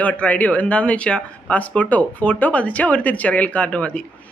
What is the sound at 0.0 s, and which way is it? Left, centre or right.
Speech, left.